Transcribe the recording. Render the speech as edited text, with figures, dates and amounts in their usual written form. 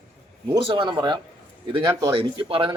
100% പറയാം. ഇത് ഞാൻ എനിക്ക് പറയുന്ന.